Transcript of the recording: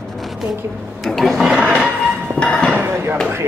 Thank you. Thank you.